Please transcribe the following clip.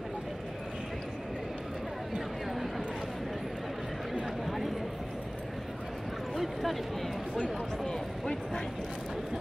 追いつかれて、追い越して、追いつかれて。